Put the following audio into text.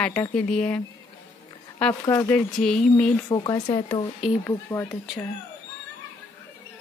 Data के लिए है। आपका अगर JEE main focus है तो ये बुक बहुत अच्छा है।